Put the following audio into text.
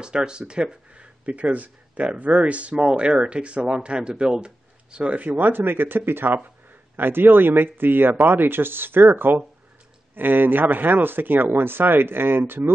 It starts to tip because that very small error takes a long time to build. So if you want to make a Tipitop, ideally you make the body just spherical and you have a handle sticking out one side, and to move